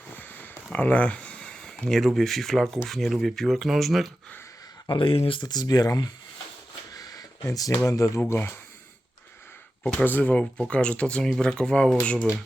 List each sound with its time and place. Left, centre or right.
0.1 s a sound: left
1.8 s speech: centre
5.4 s speech: left
6.9 s a sound: left
7.9 s speech: left
9.8 s speech: left